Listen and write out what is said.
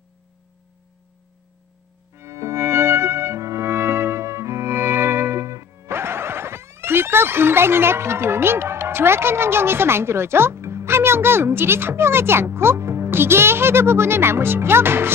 불법 음반이나 비디오는 조악한 환경에서 만들어져 화면과 음질이 선명하지 않고 기계의 헤드 부분을 마모시켜.